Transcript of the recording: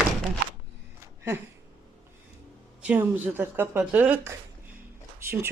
Heh. Camımızı da kapadık. Şimdi.